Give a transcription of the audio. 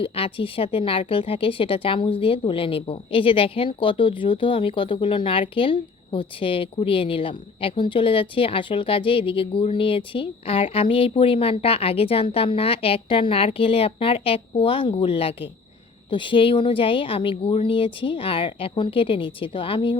আচির সাথে নারকেল থাকে সেটা চামচ দিয়ে তুলে নেব। এই যে দেখেন কত দ্রুত আমি কতগুলো নারকেল হচ্ছে কুড়িয়ে নিলাম। এখন চলে যাচ্ছি আসল কাজে। এদিকে গুড় নিয়েছি, আর আমি এই পরিমাণটা আগে জানতাম না, একটা নারকেলে আপনার এক পোয়া গুড় লাগে। তো সেই অনুযায়ী আমি গুড় নিয়েছি আর এখন কেটে নিচ্ছি। তো আমি